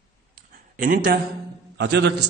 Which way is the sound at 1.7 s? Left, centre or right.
Right.